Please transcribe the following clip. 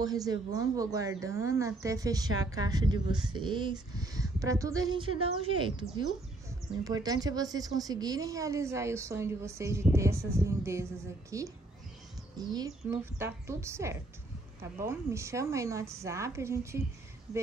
Vou reservando, vou guardando até fechar a caixa de vocês. Pra tudo a gente dá um jeito, viu? O importante é vocês conseguirem realizar o sonho de vocês de ter essas lindezas aqui. E não tá tudo certo, tá bom? Me chama aí no WhatsApp, a gente vê.